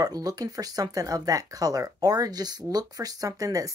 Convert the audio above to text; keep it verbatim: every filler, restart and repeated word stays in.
Looking for something of that color, or just look for something that's